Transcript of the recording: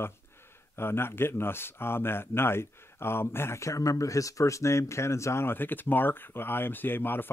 not getting us on that night. Man, I can't remember his first name, Cananzano. I think it's Mark, IMCA Modified.